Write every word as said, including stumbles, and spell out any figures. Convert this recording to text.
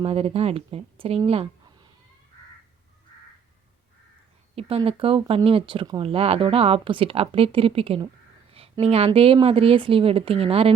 மாதிரி தான் அடிப்பேன், சரிங்களா? இப்போ அந்த கர்வ் பண்ணி வச்சுருக்கோம்ல, அதோட ஆப்போசிட் அப்படியே திருப்பிக்கணும். நீங்கள் அதே மாதிரியே ஸ்லீவ் எடுத்தீங்கன்னா.